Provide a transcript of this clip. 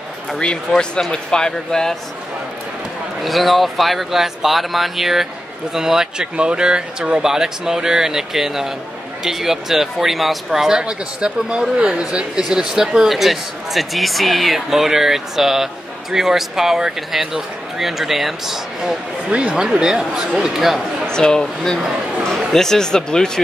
I reinforced them with fiberglass. There's an all fiberglass bottom on here with an electric motor. It's a robotics motor, and it can get you up to 40 miles per hour. Is that like a stepper motor, or is it a stepper? It's a DC motor. It's 3 horsepower. It can handle 300 amps. Oh, 300 amps! Holy cow! So this is the Bluetooth.